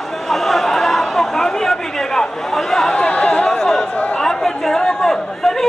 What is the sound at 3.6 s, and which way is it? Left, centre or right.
Chatter, centre.